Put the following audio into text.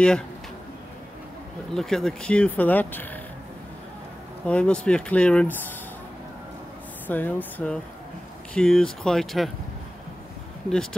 Here, look at the queue for that. Oh, it must be a clearance sale, so queue's quite a distance.